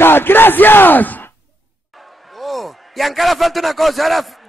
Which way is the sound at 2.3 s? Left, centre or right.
Centre.